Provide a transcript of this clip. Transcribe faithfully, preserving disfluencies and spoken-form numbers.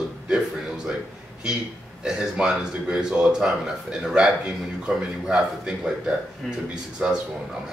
Different. It was like he in his mind is the greatest all the time. And I, in the rap game, when you come in, you have to think like that to be successful. And I'm.